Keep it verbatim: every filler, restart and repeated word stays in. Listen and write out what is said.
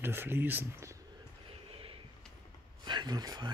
Fliesen. Einwandfrei.